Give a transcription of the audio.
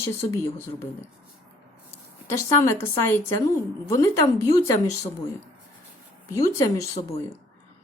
Ще собі його зробили. Те ж саме касається, ну, вони там б'ються між собою. Б'ються між собою.